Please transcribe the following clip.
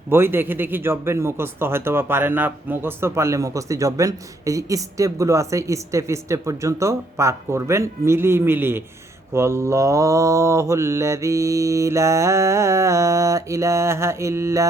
বই দেখে দেখে জপবেন, মুখস্থ হয়তো বা পারেন না, মুখস্থ পারলে মুখস্থ জপবেন। এই যে স্টেপগুলো আছে, স্টেপ স্টেপ পর্যন্ত পাঠ করবেন মিলিয়ে মিলিয়ে। ওয়াল্লাহুল্লাযী লা ইলাহা ইল্লা।